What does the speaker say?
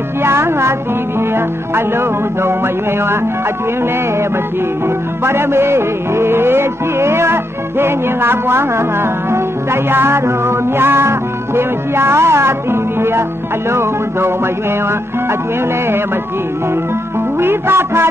ရှားသိပြီအလုံးစုံမရွယ်အကျွင်းလည်းမရှိပါရမေရှိချင်းချင်းကပွားတရားတော်များရှင်ရှားသိပြီအလုံးစုံမရွယ်အကျွင်းလည်းမရှိဝိသခ။